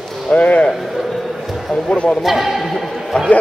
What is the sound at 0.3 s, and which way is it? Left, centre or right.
Speech, left.